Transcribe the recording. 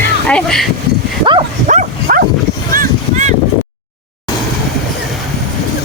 Ay.